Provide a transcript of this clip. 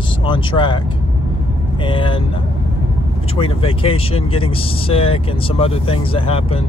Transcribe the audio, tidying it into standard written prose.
On track. And between a vacation, getting sick, and some other things that happened,